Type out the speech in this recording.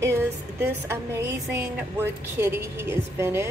Is this amazing wood kitty. He is vintage.